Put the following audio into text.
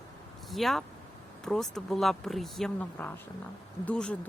Я просто була приємно вражена. Дуже-дуже.